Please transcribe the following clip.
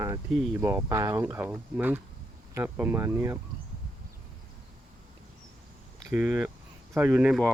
ที่บ่อปลาของเขามั้ง ครับประมาณนี้ครับ คือถ้าอยู่ในบ่อ